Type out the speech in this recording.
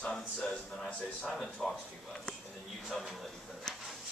Simon says, and then I say, Simon talks too much, and then you tell me to let you finish.